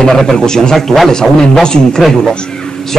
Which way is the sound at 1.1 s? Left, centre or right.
Centre.